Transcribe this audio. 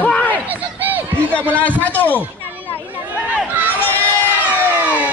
3 melawan 1.